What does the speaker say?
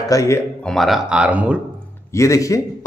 का ये हमारा आर्महोल, ये देखिए।